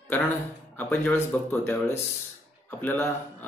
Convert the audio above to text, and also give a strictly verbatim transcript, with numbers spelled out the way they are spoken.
कारण आपण ज्यावेळेस बघतो त्यावेळेस आपल्याला.